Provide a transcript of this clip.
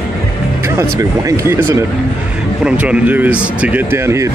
That's a bit wanky, isn't it? What I'm trying to do is to get down here.